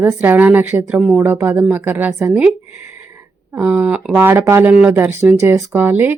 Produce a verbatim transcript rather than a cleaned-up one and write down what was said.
శ్రవణ నక్షత్రం మూడో పాదం మకర రాశి అని. వాడపాలెంలో దర్శనం చేసుకోవాలి.